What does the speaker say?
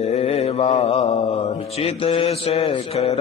देवार्चित Shekhar.